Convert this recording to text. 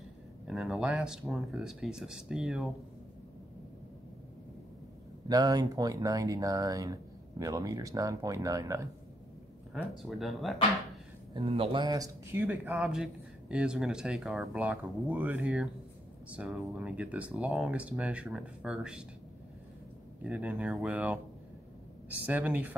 And then the last one for this piece of steel, 9.99 millimeters, 9.99. All right, so we're done with that one. And then the last cubic object is we're going to take our block of wood here. So let me get this longest measurement first. Get it in here well. 75.